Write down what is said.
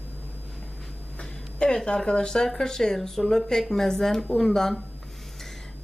Evet arkadaşlar, Kırşehir usulü pekmezden, undan.